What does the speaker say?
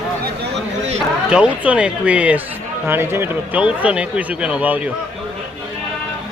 1421 ધાણી છે મિત્રો, 1421 રૂપિયાનો ભાવ રહ્યો.